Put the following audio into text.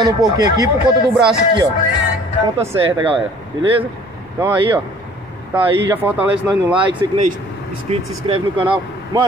Um pouquinho aqui por conta do braço aqui, ó. Conta certa, galera. Beleza? Então aí, ó. Tá aí, já fortalece nós no like. Você que não é inscrito, se inscreve no canal. Mano,